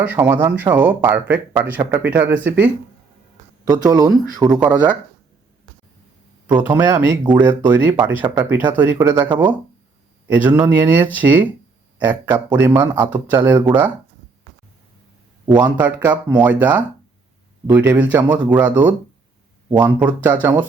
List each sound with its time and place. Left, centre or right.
0.0 s speech: centre
6.6 s speech: centre
15.5 s speech: centre